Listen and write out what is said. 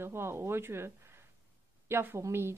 的话，我会觉得要蜂蜜。